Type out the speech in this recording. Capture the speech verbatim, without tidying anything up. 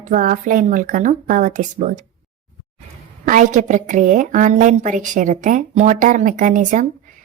ಅಥವಾ ಆಫ್ಲೈನ್ ಮೂಲಕನೂ ಪಾವತಿಸ್ಬೋದು. ಆಯ್ಕೆ ಪ್ರಕ್ರಿಯೆ: ಆನ್ಲೈನ್ ಪರೀಕ್ಷೆ ಇರುತ್ತೆ. Motor mechanism.